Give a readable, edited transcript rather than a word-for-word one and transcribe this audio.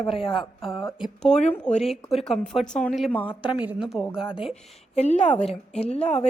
പറയുക, എപ്പോഴും ഒരേ ഒരു കംഫർട്ട് സോണിൽ മാത്രം ഇരുന്ന് പോകാതെ എല്ലാവരും.